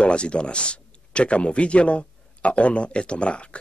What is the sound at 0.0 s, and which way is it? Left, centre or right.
Speech, left.